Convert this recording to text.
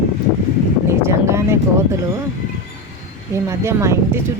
నిజంగానే కోతులు ఈ మధ్య మా ఇంటి చుట్టూ.